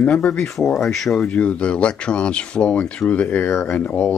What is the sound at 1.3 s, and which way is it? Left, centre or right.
Speech, centre.